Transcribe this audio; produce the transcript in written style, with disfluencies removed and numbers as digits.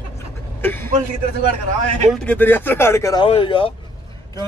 Bullet की तरह जुगाड़ करावे। बुलेट की तरह जुगाड़ करावेगा।